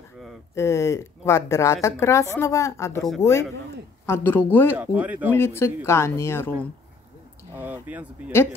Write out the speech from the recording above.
квадрата красного, а другой у улицы Канеру. Это